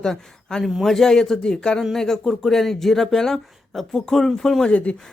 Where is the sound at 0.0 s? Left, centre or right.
Centre.